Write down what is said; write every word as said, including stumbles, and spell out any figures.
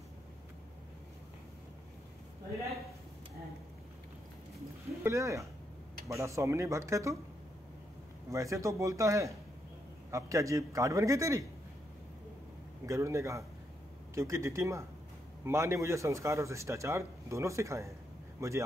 ले आया, बड़ा स्वामिनी भक्त है तू। वैसे तो बोलता है, अब क्या जीभ काट बन गई तेरी? गरुड़ ने कहा, क्योंकि दिति माँ माँ ने मुझे संस्कार और शिष्टाचार दोनों सिखाए हैं। मुझे।